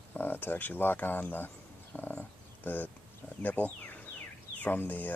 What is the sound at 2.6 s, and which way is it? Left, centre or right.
Speech, left.